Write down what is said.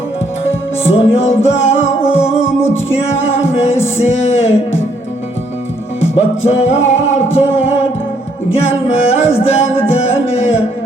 Son yolda umut gemisi battı artık, gelmez deli deli.